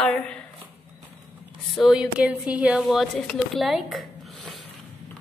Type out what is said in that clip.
So you can see here what it look like.